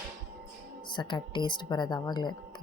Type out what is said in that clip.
ಸಖತ್ ಟೇಸ್ಟ್ ಬರೋದು ಆವಾಗಲೇ.